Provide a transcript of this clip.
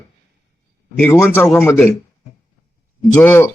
भिगवण चौकामध्ये जो